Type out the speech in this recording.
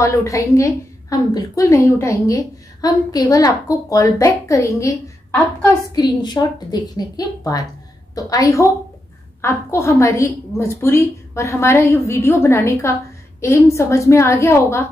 Call उठाएंगे, हम बिल्कुल नहीं उठाएंगे, हम केवल आपको कॉल बैक करेंगे आपका स्क्रीनशॉट देखने के बाद। तो I hope आपको हमारी मजबूरी और हमारा ये वीडियो बनाने का एम समझ में आ गया होगा।